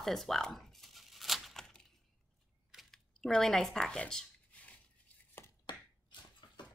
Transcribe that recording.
As well. Really nice package.